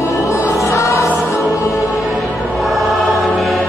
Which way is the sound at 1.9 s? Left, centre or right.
Centre.